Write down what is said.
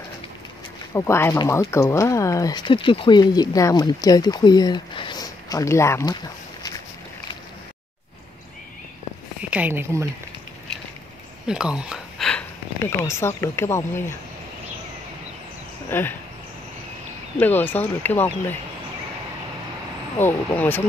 Không có ai mà mở cửa thức tới khuya. Việt Nam mình chơi tới khuya họ đi làm hết rồi. Cái cây này của mình nó còn sót được cái bông đây nha. À, nó còn sót được cái bông đây. Ồ, bông này sống.